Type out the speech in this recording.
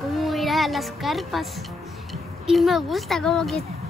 Como ir a las carpas. Y me gusta como que.